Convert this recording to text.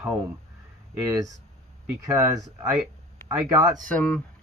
Home is because I got some